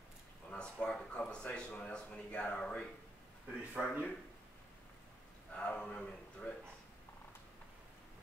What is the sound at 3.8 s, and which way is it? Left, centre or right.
Speech, centre.